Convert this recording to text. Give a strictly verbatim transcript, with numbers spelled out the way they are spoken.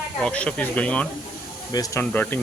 Workshop is going on based on dotting.